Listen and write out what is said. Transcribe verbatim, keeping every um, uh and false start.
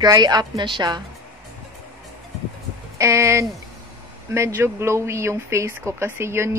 Dry up na siya. And medyo glowy yung face ko kasi yun.